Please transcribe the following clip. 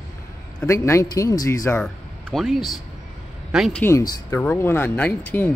I think 19s these are. 20s? 19s. They're rolling on 19